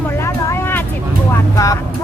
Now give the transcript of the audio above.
หมดแล้ว150ขวด ครับ